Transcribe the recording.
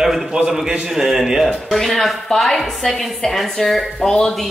With the post notification and yeah. We're gonna have 5 seconds to answer all of these.